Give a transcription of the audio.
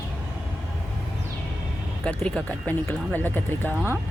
கத்திரிக்காய் கட் பண்ணிக்கலாம், வெள்ளை கத்திரிக்காய்.